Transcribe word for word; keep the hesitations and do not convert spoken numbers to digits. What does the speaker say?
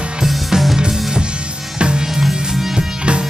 (no speech)